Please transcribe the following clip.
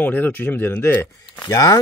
해서 주시면 되는데, 양.